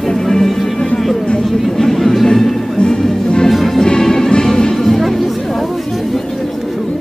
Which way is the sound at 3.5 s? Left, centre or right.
Centre.